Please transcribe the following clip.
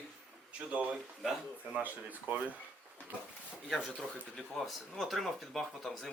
Чудовий, да? Це наші військові. Я вже трохи підлікувався. Ну, отримав під Бахмутом.